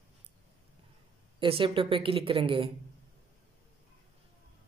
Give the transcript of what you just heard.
Accept पे click करेंगे।